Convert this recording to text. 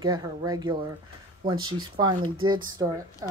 Get her regular when she finally did start.